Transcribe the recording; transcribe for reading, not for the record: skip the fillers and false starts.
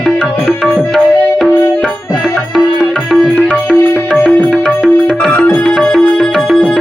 போல்.